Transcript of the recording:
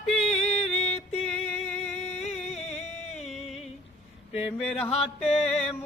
পিরিতি, প্রেমের হাটে।